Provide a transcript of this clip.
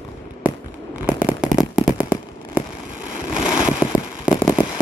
(no speech)